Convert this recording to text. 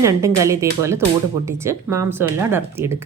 ഞണ്ടും കാലും ഇതേപോലെ തോട് പൊട്ടിച്ച് മാംസമെല്ലാം അടർത്തിയെടുക്കുക.